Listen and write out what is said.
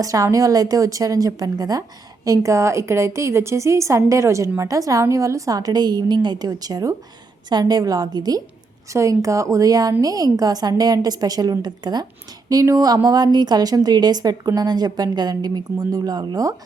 శ్రావణి వాళ్ళు అయితే వచ్చారని చెప్పాను కదా. ఇంకా ఇక్కడైతే ఇది వచ్చేసి సండే రోజు అనమాట. శ్రావణి వాళ్ళు సాటర్డే ఈవినింగ్ అయితే వచ్చారు. సండే వ్లాగ్ ఇది. సో ఇంకా ఉదయాన్నే, ఇంకా సండే అంటే స్పెషల్ ఉంటుంది కదా. నేను అమ్మవారిని కలశం 3 డేస్ పెట్టుకున్నానని చెప్పాను కదండి మీకు ముందు వ్లాగ్లో.